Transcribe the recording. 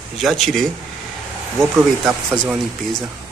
Já tirei. Vou aproveitar para fazer uma limpeza.